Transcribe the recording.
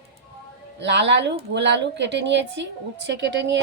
লাল আলু, গোল আলু কেটে নিয়েছি, উচ্ছে কেটে নিয়ে।